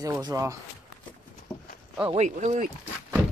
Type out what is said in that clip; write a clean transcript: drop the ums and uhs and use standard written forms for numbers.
It was raw. Oh, wait, wait, wait, wait.